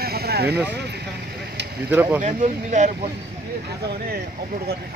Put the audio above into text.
हेर्नुहोस् भित्र पस्नु। मिलाएर बस्नु। अपलोड गर्ने।